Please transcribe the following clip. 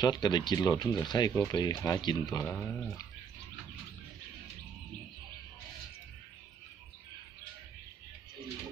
สดก็ได้กินโลด มันก็ไคกว่าไปหากินตั๊ว